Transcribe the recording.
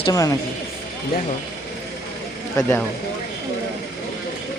System হয় নাকি? দেখো। কই দেখো।